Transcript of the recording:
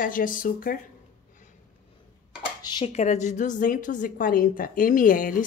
De açúcar, xícara de 240 ml.